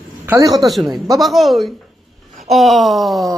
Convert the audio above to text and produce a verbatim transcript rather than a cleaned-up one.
খালি কথা শুনাই। বাবা কই? ও।